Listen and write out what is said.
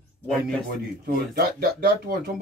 One Anybody. Person. So that one.